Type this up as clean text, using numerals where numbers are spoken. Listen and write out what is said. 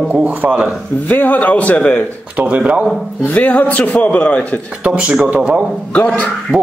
Ku chwale. Wer hat auserwählt? Kto wybrał? Wer hat zuvor bereitet? Kto przygotował? Gott. Bóg.